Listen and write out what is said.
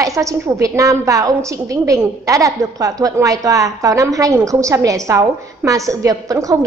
Tại sao chính phủ Việt Nam và ông Trịnh Vĩnh Bình đã đạt được thỏa thuận ngoài tòa vào năm 2006 mà sự việc vẫn không